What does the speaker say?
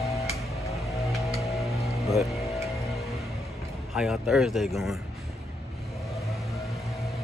But how y'all Thursday going?